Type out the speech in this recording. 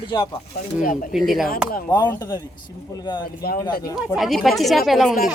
చేప. పిండిలా. బాగుంటది అది, సింపుల్ గా. అది పచ్చి చేప ఎలా ఉంది?